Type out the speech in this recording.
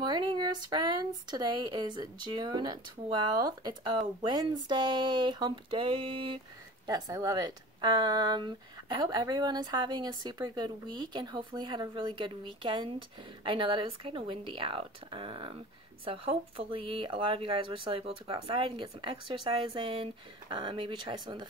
Morning, Roos friends. Today is June 12th. It's a Wednesday, hump day. Yes, I love it. I hope everyone is having a super good week and hopefully had a really good weekend. I know that it was kind of windy out. So hopefully a lot of you guys were still able to go outside and get some exercise in, maybe try some of the